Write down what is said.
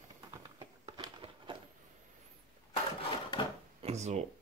So.